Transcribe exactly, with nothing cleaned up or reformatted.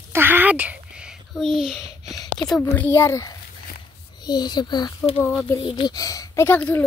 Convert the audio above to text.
Tahan. Wih, kita burian. Wih, coba aku mau ambil ini. Pegang dulu.